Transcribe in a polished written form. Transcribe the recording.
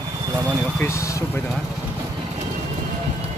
Lama ni office souhphai tong ha.